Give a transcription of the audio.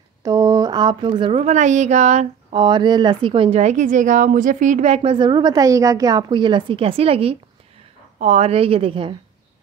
तो आप लोग ज़रूर बनाइएगा और लस्सी को एंजॉय कीजिएगा। मुझे फ़ीडबैक में ज़रूर बताइएगा कि आपको ये लस्सी कैसी लगी। और ये देखें।